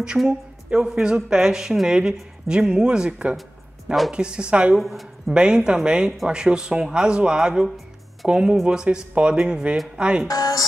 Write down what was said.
Último, eu fiz o teste nele de música, né, o que se saiu bem também, eu achei o som razoável, como vocês podem ver aí.